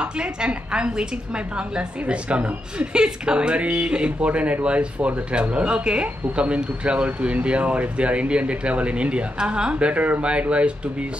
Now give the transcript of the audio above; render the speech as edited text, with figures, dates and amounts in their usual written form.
Chocolate, and I'm waiting for my bhang lassi right It's coming. now. It's coming. The very important advice for the traveler. Okay. Who coming to travel to India, or if they are Indian, they travel in India. Better my advice to be